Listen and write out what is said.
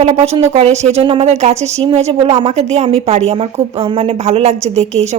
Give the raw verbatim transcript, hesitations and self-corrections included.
পছন্দ করে, সেই জন্য আমাদের গাছে শিম হয়েছে বললো আমাকে দিয়ে আমি পারি। আমার খুব মানে ভালো লাগছে দেখে এইসব।